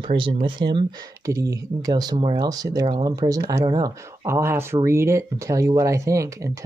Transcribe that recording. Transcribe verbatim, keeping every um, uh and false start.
Prison with him? Did he go somewhere else? They're all in prison? I don't know. I'll have to read it and tell you what I think and